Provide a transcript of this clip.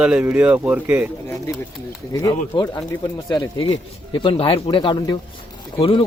Video 4K. हे घे, फोड. अंडी पण मस्त आले. हे घे, हे पण बाहेर पुढे काढून ठेव, खोलू नको.